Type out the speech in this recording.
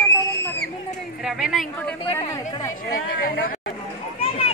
రవేనా ఇంకో టెంపుల్ ఎక్కడ?